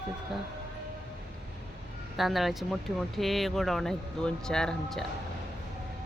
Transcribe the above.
का तांदळाचे मोठे मोठे गोडाऊन आहेत दोन चार आमच्या.